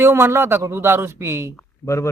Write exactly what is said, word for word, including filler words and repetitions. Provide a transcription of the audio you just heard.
देव म्हणला होता का तू दारूच पी? बरोबर.